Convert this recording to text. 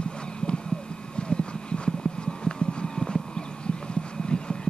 (no speech)